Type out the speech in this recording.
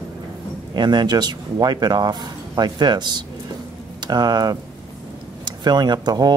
And then just wipe it off like this, filling up the whole